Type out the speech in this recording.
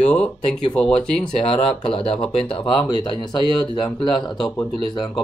Thank you for watching. Saya harap kalau ada apa-apa yang tak faham, boleh tanya saya di dalam kelas ataupun tulis dalam komen.